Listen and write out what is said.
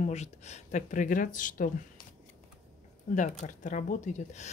Может так проиграться, что да, карта работы идет.